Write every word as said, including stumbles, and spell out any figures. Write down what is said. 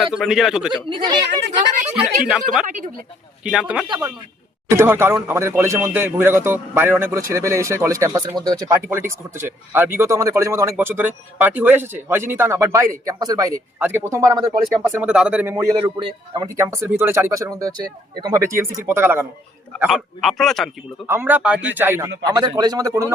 তোমরা নিজেরা চলতে চাও? কি- কি নাম তোমার? কি নাম তোমার? হওয়ার কারণ আমাদের কলেজের মধ্যে বহিরাগত বাইরের অনেকগুলো ছেলে পেলে এসে কলেজ ক্যাম্পাসের মধ্যে হচ্ছে পার্টি পলিটিক্স করতেছে। আর বিগত আমাদের কলেজের মধ্যে অনেক বছর ধরে পার্টি হয়ে এসেছে, হয়নি তা না, বাট বাইরে, ক্যাম্পাসের বাইরে। আজকে প্রথমবার আমাদের কলেজ ক্যাম্পাসের মধ্যে দাদাদের মেমোরিয়ালের উপরে, এমনকি ক্যাম্পাসের ভিতরে চারিপাশের মধ্যে হচ্ছে এরকম ভাবে টিএমসিপির পতাকা লাগানো। এখন আপনারা চান কি মূলত? আমরা পার্টি চাই না। আমাদের কলেজের মধ্যে কোনো।